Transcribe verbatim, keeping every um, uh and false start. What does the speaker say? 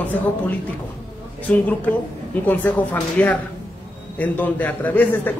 Consejo político, es un grupo, un consejo familiar, en donde a través de este